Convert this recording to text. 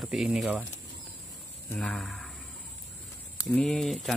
Seperti ini kawan. Nah, ini.